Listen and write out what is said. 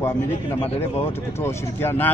Wamiliki na madereva wote kutoa ushirikiano.